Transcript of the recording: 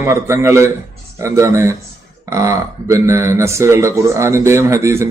അർത്ഥങ്ങള് എന്താണ്? പിന്നെ നസ്സുകളുടെ ഖുർആനിന്റെയും ഹദീസിന്റെയും.